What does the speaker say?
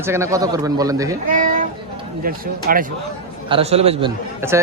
সেখানে কত করবেন বলেন দেখি? 150, 250। 250 হলে বেচবেন। আচ্ছা।